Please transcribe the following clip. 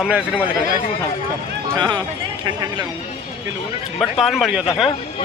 हमने आइसक्रीम वाले खाई, आइसक्रीम खा। हाँ, ठंड ठंडी लगाऊंगा। ये लोगों ने बट पान बढ़िया था, हैं?